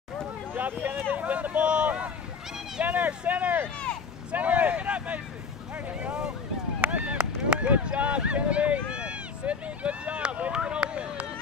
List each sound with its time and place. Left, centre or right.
0.6 s a sound: right
1.1 s vehicle: right
4.3 s speech: right
6.9 s speech: right